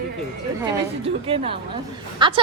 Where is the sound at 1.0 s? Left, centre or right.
Centre.